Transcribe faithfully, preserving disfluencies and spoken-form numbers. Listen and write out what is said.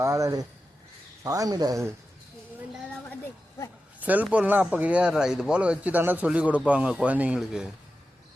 வாடாடே சாமிடா இது. செல்போன்லாம் அப்போ கிடையாதுடா. இது போல் வச்சு தாண்டா சொல்லி கொடுப்பாங்க குழந்தைங்களுக்கு.